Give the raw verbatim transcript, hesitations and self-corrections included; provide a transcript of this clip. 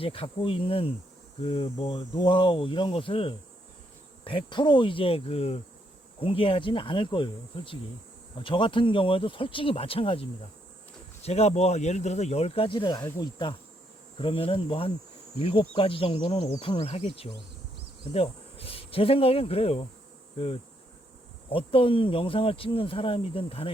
이제 갖고 있는 그 뭐 노하우 이런 것을 백 퍼센트 이제 그 공개하지는 않을 거예요, 솔직히. 어, 저 같은 경우에도 솔직히 마찬가지입니다. 제가 뭐 예를 들어서 열 가지를 알고 있다 그러면은 뭐 한 일곱 가지 정도는 오픈을 하겠죠. 근데 제 생각엔 그래요. 그 어떤 영상을 찍는 사람이든 간에.